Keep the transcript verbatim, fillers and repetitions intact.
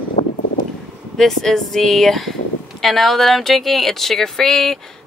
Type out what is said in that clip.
This is the N O that I'm drinking. It's sugar-free.